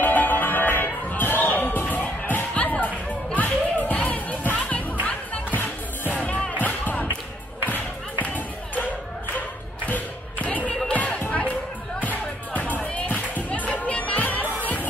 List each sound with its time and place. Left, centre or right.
0.0 s music: left
4.4 s music: left
8.3 s a sound: left
12.0 s music: left